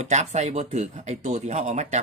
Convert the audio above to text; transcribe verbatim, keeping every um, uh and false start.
จับใส่บ่ถืกไอ้ตัวที่เฮาเอามาจับ